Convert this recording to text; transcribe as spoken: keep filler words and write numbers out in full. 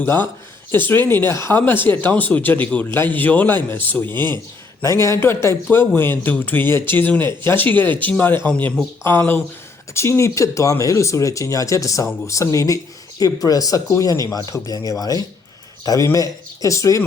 ကအစ္စရေးအနေနဲ့ဟာမတ်စ်ရဲ့တောင်းဆိုချက်တွေကိုလိုက်လျောလိုက်မယ်ဆိုရင်နိုင်ငံအတွက်တိုက်ပွဲဝင်သူတွေရဲ့ကျေးဇူးနဲ့ရရှိခဲ့တဲ့ကြီးမားတဲ့အောင်မြင်မှုအားလုံးအချည်းနှီးဖြစ်သွားမယ်လို့ဆိုတဲ့ကြေညာချက်တစ်စောင်ကိုစနေနေ့ဧပြီဆယ့်ကိုးရက်နေ့မှာထုတ်ပြန်ခဲ့ပါတယ်။ဒါပေမဲ့အစ္စရေး